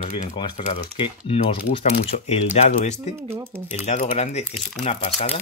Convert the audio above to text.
Nos vienen con estos dados que nos gusta mucho. El dado este, Qué guapo. El dado grande es una pasada.